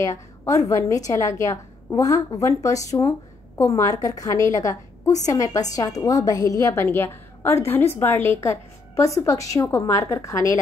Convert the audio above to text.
गया और वन में चला गया। वहां वन पशुओं को मारकर खाने लगा। कुछ समय पश्चात वह बहेलिया बन गया और धनुष बाण लेकर पशु पक्षियों को मारकर खाने लगा।